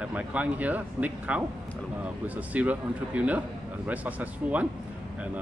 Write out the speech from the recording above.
I have my client here, Nick Kow, who is a serial entrepreneur, a very successful one. And